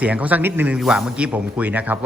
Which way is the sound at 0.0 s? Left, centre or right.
Centre.